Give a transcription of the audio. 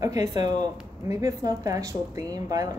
Okay, so maybe it's not the actual theme, violent.